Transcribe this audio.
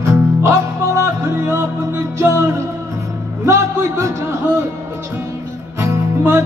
آپاں آخری آپ نی جان، نہ کوئی دوجا ہور پچھان۔ میں۔